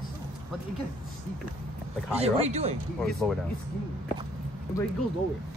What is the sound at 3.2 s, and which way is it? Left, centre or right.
Speech, centre.